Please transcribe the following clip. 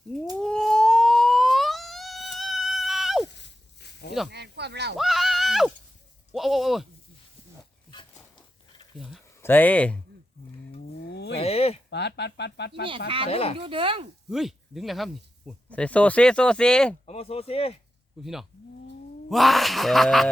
ว้าว พี่น้อง แม่นความเรา ว้าว ว้าวว้าวว้าว พี่น้องนะ ใส่ โอ้ย ปัดปัดปัดปัดปัดปัด แม่ทา ปัด อยู่ดึง เฮ้ยดึงแล้วครับนี่ ใส่โซซีโซซี เอามาโซซี คุณพี่น้อง ว้า เอ